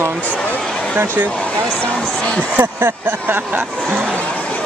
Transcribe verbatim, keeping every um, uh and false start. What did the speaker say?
Songs, don't you? Those songs.